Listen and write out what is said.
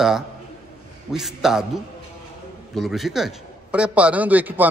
O estado do lubrificante. Preparando o equipamento.